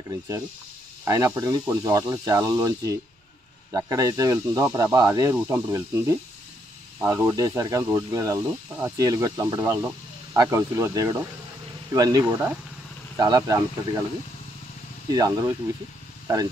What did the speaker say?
సహకరించారు. అయినప్పటికీ కొన్ని చోట్ల చేలల్లోంచి ఎక్కడైతే వెళ్తుందో ప్రభ అదే రూట్ అప్పుడు వెళ్తుంది. ఆ రోడ్డు వేశారు కానీ రోడ్డు మీద వెళ్ళదు. ఆ చేలుగట్లు అంబటి వెళ్ళడం, ఆ కౌసులో దిగడం, ఇవన్నీ కూడా చాలా ప్రాముఖ్యత కలది. ఇది అందరూ చూసి తరించారు.